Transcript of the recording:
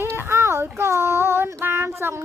ឲ្យកូនបានសុខ។